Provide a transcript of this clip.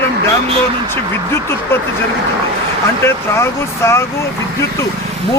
డ్యాంలో నుంచి విద్యుత్ ఉత్పత్తి జరుగుతుంది. అంటే త్రాగు, సాగు, విద్యుత్తు.